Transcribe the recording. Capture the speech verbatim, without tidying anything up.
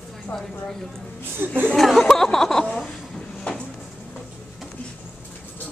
Sorry, bro.